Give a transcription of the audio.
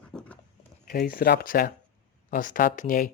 Czyli zdrapce ostatniej.